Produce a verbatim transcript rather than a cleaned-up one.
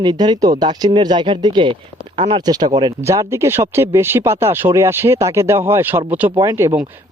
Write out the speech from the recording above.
নির্ধারিত দাগচিহ্নের জায়গার দিকে আনার চেষ্টা করেন। যার দিকে সবচেয়ে বেশি পাতা সরে আসে তাকে দেওয়া হয় সর্বোচ্চ পয়েন্ট এবং।